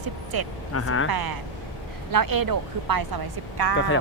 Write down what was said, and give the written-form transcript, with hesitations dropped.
17 อ่าฮะ 18 แล้วเอโดะคือปลายศตวรรษที่ 19 ก็ขยับ